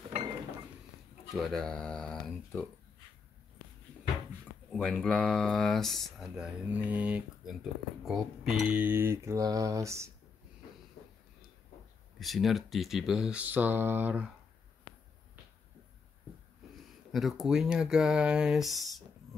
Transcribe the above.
Itu ada untuk wine glass, ada ini untuk kopi glass. Di sini ada TV besar. Ada kuenya, guys.